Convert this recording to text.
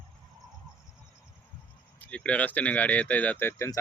इकडे रस्त्याने गाड्या येत जात आहेत त्यांचा.